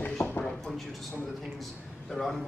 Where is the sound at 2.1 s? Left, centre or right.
Centre.